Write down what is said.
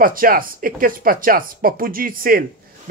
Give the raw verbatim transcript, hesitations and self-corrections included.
पचास, इक्कीस पचास पप्पू जी सेल।